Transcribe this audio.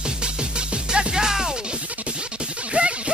Let's go!